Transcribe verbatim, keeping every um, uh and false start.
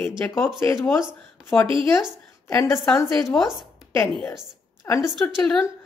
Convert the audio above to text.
Jacob's age was forty years and the son's age was ten years. Understood, children?